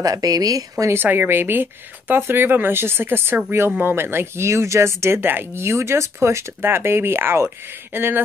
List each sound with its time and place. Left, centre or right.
0.0 s speech: right
0.9 s speech: right